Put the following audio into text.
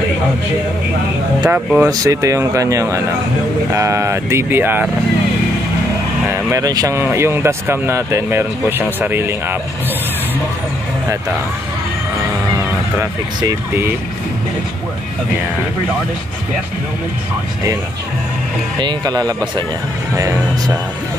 Tapos ito yung kanyang DVR. Meron siyang, yung dashcam natin, meron po siyang sariling app. Ito, traffic safety. Ayan. Ayun. Ayan yung kalalabasan niya. Ayan sa